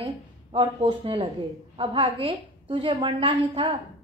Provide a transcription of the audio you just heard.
और कोसने लगे, अभागे, तुझे मरना ही था।